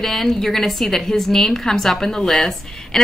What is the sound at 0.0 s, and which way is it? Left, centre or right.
A woman's voice, centre.